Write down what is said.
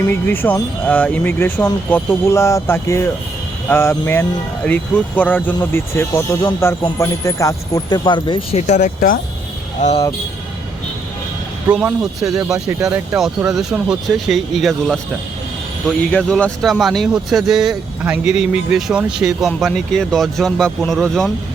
Immigration কতগুলা তাকে man recruit করার জন্য দিচ্ছে, কতজন তার কোম্পানিতে কাজ করতে পারবে, সেটার একটা প্রমাণ হচ্ছে যে বা সেটার একটা অথরাইজেশন হচ্ছে সেই ইগাজোলাসটা। তো ইগাজোলাসটা মানেই হচ্ছে যে হাঙ্গেরি ইমিগ্রেশন সেই কোম্পানিকে 10 জন বা 15 জন।